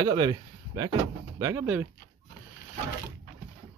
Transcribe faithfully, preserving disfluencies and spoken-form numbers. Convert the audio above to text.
Back up, baby. Back up. Back up, baby.